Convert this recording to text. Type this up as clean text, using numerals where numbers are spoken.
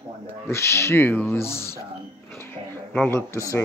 The shoes not look the same.